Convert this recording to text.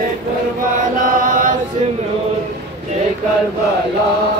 Karbala Simro, Jai Karbala.